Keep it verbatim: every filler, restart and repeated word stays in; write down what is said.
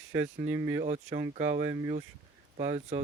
Się z nimi ociągałem już bardzo.